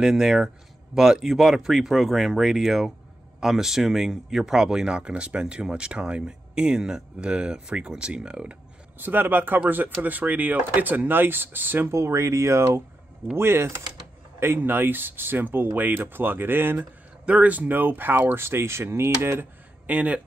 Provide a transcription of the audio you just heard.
In there, but you bought a pre-programmed radio. I'm assuming you're probably not going to spend too much time in the frequency mode. So that about covers it for this radio. It's a nice, simple radio with a nice, simple way to plug it in. There is no power station needed, and it